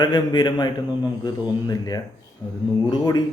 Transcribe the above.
ഗംഭീരമായിട്ടൊന്നും നമുക്ക് തോന്നുന്നില്ല. ഒരു 100 കോടി.